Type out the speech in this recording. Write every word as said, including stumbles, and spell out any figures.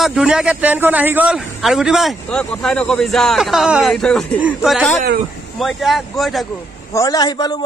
ধুনীয়াকে ট্ৰেইনখন আহি গ'ল। আৰু গুটি ভাই, তই কথাই নকবি, যা, এৰি থৈ গ'লি। তই থাক, মই এতিয়া গৈ থাকো। ঘৰলৈ আহি পালো।